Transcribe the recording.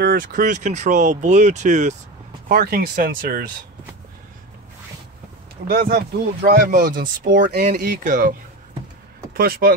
Cruise control, Bluetooth, parking sensors. It does have dual drive modes in Sport and Eco. Push button.